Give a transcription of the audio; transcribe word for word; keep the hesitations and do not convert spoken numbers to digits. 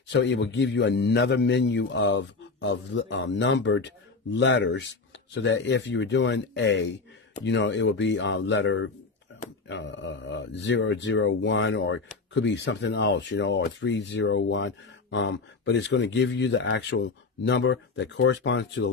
So it will give you another menu of, of um, numbered letters, so that if you were doing A, you know, it will be uh, letter uh, uh, zero zero one, or it could be something else, you know, or three zero one. Um, but it's gonna give you the actual number that corresponds to the